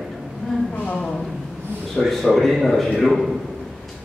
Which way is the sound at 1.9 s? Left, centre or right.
Centre.